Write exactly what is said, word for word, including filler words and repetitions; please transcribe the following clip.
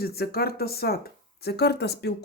Це карта сад, це карта спілкування.